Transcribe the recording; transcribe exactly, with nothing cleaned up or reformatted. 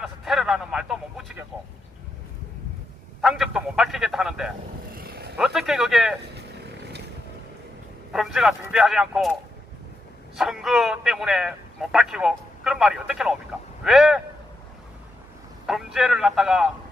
테러라는 말도 못 붙이겠고 당적도 못 밝히겠다 하는데 어떻게 그게 범죄가 중대하지 않고 선거 때문에 못 밝히고 그런 말이 어떻게 나옵니까? 왜 범죄를 갖다가